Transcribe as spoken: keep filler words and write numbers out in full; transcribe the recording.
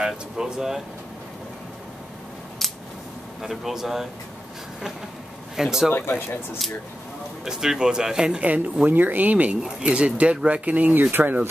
It's a bullseye. Another bullseye. I don't And so, like my chances here. It's three bullseye. and and when you're aiming, is it dead reckoning? You're trying to